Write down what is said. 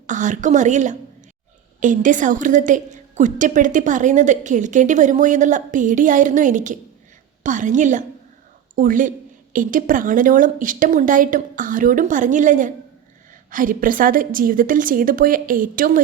ആർക്കും അറിയില്ല. എന്റെ സൗഹൃദത്തെ കുറ്റപ്പെടുത്തി പറയുന്നത് കേൾക്കേണ്ടി വരുമോ എന്നുള്ള പേടിയായിരുന്നു എനിക്ക്. പറഞ്ഞില്ല. ഉള്ളിൽ എന്റെ പ്രാണനോളം ഇഷ്ടമുണ്ടായിട്ടും ആരോടും പറഞ്ഞില്ല ഞാൻ. ഹരിപ്രസാദ് ജീവിതത്തിൽ ചെയ്തു പോയ ഏറ്റവും